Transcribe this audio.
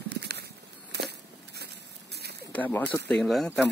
Ta bỏ số tiền lớn ta.